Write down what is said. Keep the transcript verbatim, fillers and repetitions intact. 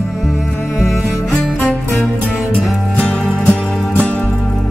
(no speech)